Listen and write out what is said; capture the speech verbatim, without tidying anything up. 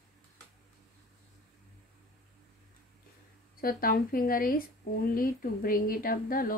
So thumb finger is only to bring it up the lower.